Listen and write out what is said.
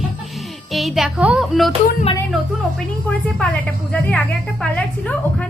এই দেখো নতুন, মানে নতুন ওপেনিং করেছে পার্লারটা। পূজাদির আগে একটা পার্লার ছিল, ওখান।